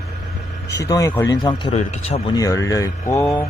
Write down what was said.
시동이 걸린 상태로 이렇게 차 문이 열려 있고,